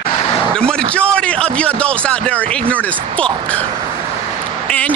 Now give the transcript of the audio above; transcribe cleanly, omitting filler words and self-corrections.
The majority of you adults out there are ignorant as fuck. And